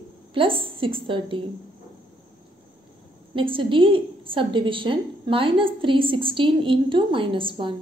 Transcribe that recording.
plus 630. Next D subdivision, minus 316 into minus 1.